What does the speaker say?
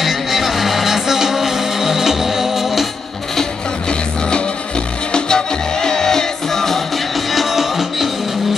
De balazos.